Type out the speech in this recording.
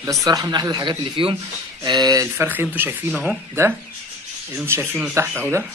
بس الصراحة من أحلى الحاجات اللي فيهم الفرخ اللي انتوا شايفينه اهو، ده اللي انتوا شايفينه تحت اهو ده.